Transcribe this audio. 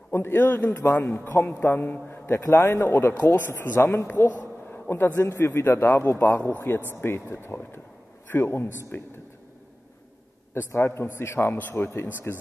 Und irgendwann kommt dann der kleine oder große Zusammenbruch und dann sind wir wieder da, wo Baruch jetzt betet heute, für uns betet. Es treibt uns die Schamesröte ins Gesicht.